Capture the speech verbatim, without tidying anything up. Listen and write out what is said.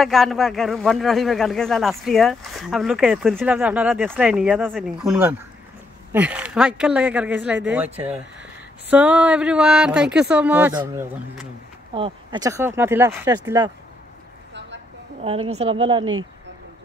গান বা বন রহিমের গান গেছিলাম লাস্ট ইয়ার, আমি লোকে তুলছিলাম যে আপনারা দেখছিলাই নি, ইয়াদ আছে নি? কোন গান? মাইকেল লাগে গান গেছিলাই দে। আচ্ছা। So everyone, thank you so much. ও আচ্ছা, খুব মাতিলা শেষ দিলাম। ওয়ালাইকুম সালাম, ভালো নি?